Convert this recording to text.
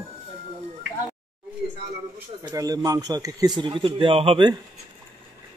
এটা হলো মাংস আর কি খিচুড়ির ভিতর দেওয়া হবে।